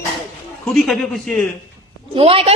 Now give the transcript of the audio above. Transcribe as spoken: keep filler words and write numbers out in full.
খুদি খাইবে কইছে। নোয়াই।